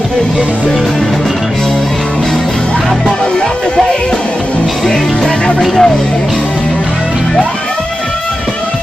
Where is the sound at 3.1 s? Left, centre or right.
Centre.